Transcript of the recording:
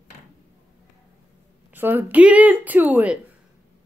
So let's get into it.